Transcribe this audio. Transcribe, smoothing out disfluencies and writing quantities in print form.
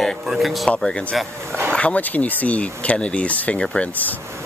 Perkins? Paul Perkins. Yeah. How much can you see Kennedy's fingerprints?